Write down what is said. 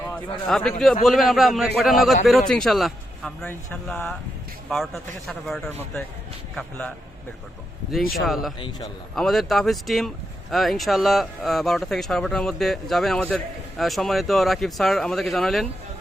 আপনি একটু বলবেন আমরা মানে কয়টা নাগাদ বের হচ্ছে ইনশাল্লাহ? আমরা ইনশাল্লাহ 12টা থেকে 12:30টার মধ্যে কাফেলা বের করবো। জি ইনশাআল্লাহ। ইনশাআল্লাহ। আমাদের তাহফিজ টিম ইনশাআল্লাহ 12টা থেকে 12:30টার মধ্যে যাবেন। আমাদের সম্মানিত রাকিব স্যার আমাদেরকে জানালেন।